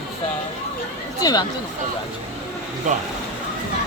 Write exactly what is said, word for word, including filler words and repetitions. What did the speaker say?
국진이 왜 안 뜨노? 누가?